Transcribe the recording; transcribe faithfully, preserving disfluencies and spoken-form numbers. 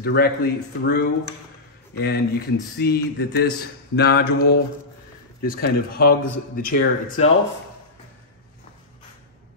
Directly through, and you can see that this nodule just kind of hugs the chair itself.